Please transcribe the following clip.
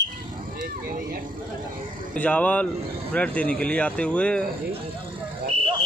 जावल रेड देने के लिए आते हुए।